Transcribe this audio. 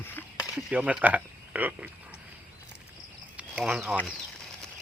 เคี้ยวไม่ขาด ต้องอ่อนๆ